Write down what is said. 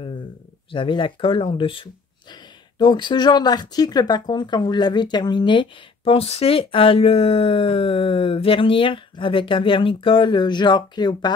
Vous avez la colle en dessous. Donc, ce genre d'article, par contre, quand vous l'avez terminé, pensez à le vernir avec un vernis-colle genre Cléopâtre.